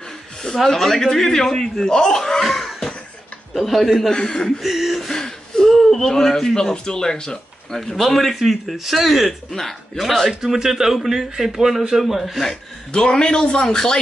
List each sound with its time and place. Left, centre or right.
0.7 s speech: centre
2.4 s a sound: centre
3.5 s speech: centre
4.1 s a man's voice: centre
4.6 s a sound: centre
5.1 s whimper: centre
5.7 s a man's voice: centre
7.7 s speech: centre
10.4 s a man's voice: centre
12.9 s a man's voice: left